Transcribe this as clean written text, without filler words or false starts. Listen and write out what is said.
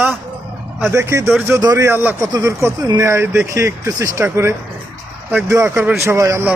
আর দেখি ধৈর্য ধরি, আল্লাহ কতদূর কত নেয় দেখি, একটু চেষ্টা করে। এক দোয়া করবেন সবাই, আল্লাহ।